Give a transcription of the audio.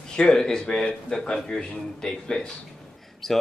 Here is where the confusion takes place. So